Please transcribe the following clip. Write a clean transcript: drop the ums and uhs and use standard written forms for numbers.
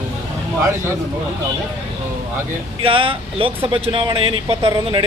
ಕಾಳಜಿಯನ್ನು ನೋಡಿ ನಾವು ಹಾಗೆ. ಈಗ ಲೋಕಸಭಾ ಚುನಾವಣೆ ಏನು 26ರಂದು.